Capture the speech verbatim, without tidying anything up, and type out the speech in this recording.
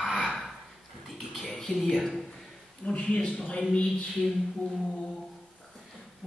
Ah, das dicke Kerlchen hier. Und hier ist noch ein Mädchen. Oh.